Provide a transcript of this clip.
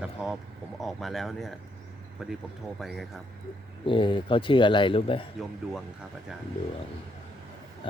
แต่พอผมออกมาแล้วเนี่ย พอดีผมโทรไปไงครับ เออเขาชื่ออะไรรู้ไหม โยมดวงครับอาจารย์ ดวง